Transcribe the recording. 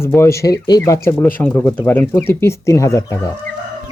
বয়সের এই বাচ্চাগুলো সংগ্রহ করতে পারেন প্রতি পিস 3000 টাকা।